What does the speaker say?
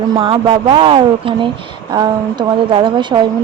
মা বাবা আর ওখানে তোমাদের দাদাভাই সবাই মিলে।